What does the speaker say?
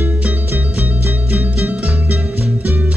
(no speech)